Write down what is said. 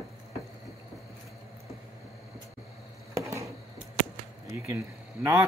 You can notch